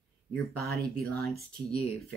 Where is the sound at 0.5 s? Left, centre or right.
Right.